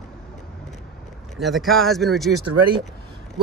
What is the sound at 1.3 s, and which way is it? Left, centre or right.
Speech, centre.